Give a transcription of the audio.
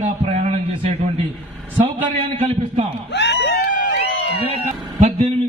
ప్రయాణం చేసేటువంటి సౌకర్యాన్ని కల్పిస్తాం. అదే 18.